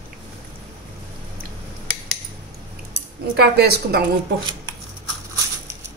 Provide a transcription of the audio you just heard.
ఇంకా వేసుకుందాం ఉప్పు.